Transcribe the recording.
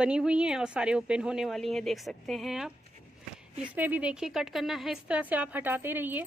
बनी हुई हैं और सारे ओपन होने वाली हैं, देख सकते हैं आप। इसमें भी देखिए कट करना है, इस तरह से आप हटाते रहिए।